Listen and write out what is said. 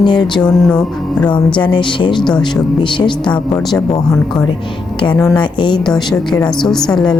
জন্য রমজানের শেষ দশক বিশেষ তাৎপর্য বহন করে, কেননা এই দশকে রাসূল সাল্লাল্লাহু।